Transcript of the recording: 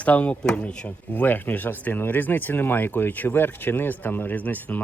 Ставимо пильничок у верхню частину. Різниці немає якої, чи верх, чи низ, там різниці немає.